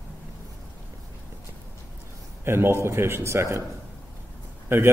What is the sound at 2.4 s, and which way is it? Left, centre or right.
A man's voice, right.